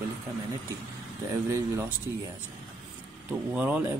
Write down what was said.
लिखा मैंने टी, तो एवरेज वेलोसिटी ये आ जाएगा। तो ओवरऑल।